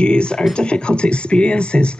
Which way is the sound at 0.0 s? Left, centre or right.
Left.